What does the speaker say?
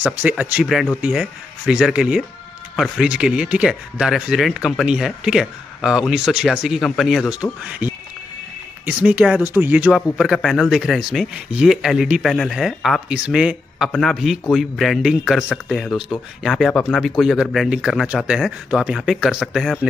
सबसे अच्छी ब्रांड होती है फ्रीज़र के लिए और फ्रिज के लिए, ठीक है। The refrigerant company है, ठीक है, 1986 की कंपनी है दोस्तों। इसमें क्या है दोस्तों, ये जो आप ऊपर का पैनल देख रहे हैं इसमें ये LED panel है। आप इसमें अपना भी कोई ब्रांडिंग कर सकते हैं दोस्तों। यहाँ पे आप अपना भी कोई अगर ब्रांडिंग करना चाहते हैं तो आप यहाँ पे कर सकते हैं अपने।